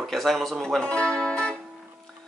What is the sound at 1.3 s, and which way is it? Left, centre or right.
Music, centre.